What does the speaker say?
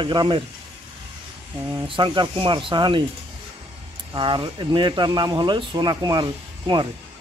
গ্রামের শঙ্কর কুমার সাহানি, আর মেয়েটার নাম হলো সোনা কুমারী।